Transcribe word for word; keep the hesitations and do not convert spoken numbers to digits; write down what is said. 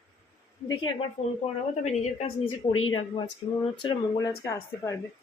দেখি একবার ফোন করে নেবো, তবে নিজের কাজ নিজে করেই রাখবো আজকে। মনে হচ্ছে না মঙ্গল আজকে আসতে পারবে।